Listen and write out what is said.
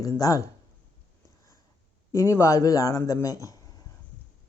இருந்தால் இனி வாழ்வில் ஆனந்தமே.